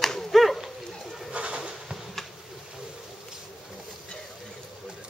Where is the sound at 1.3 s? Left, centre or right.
Right.